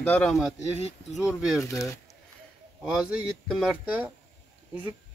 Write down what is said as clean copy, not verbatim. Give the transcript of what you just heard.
Daromad, effekt zo'r berdi. Hozir 7 marta uzib.